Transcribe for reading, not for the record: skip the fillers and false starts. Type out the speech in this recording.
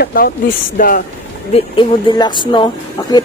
Shout out this the Evo Deluxe, no. Makita.